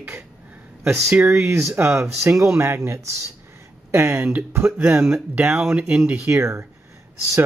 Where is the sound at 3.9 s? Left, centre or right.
Right.